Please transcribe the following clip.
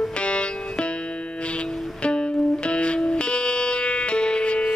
(no speech)